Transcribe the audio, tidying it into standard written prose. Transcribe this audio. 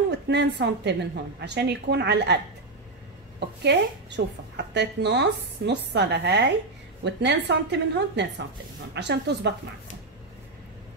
و2 سنتي من هون عشان يكون على القد. Okay، شوفوا حطيت نص نصها لهي و2 سنتي من هون، 2 سنتي من هون عشان تزبط معكم.